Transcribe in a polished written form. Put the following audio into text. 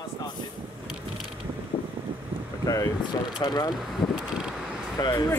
Okay, so turn round. Okay.